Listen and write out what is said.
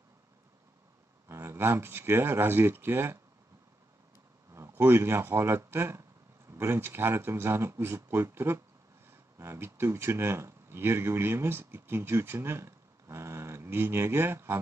Lampochka, rozetka qo'yilgan holatda birinchi kalitimizni uzib qo'yib turib, bitta uchini yerga ulaymiz, ikkinchi uchini liniyaga.